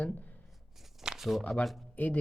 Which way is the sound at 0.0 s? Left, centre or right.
Left.